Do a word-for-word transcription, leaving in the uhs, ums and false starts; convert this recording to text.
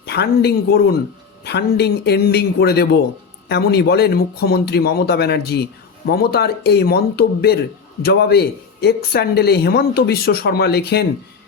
Funding করুন, funding ending করে দেব, এমনই বলেন মুখ্যমন্ত্রী মমতা ব্যানার্জি। মমতার এই মন্তব্যের জবাবে এক্স হ্যান্ডেলে হিমন্ত বিশ্ব শর্মা লেখেন।